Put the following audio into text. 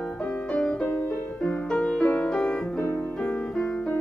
(no speech)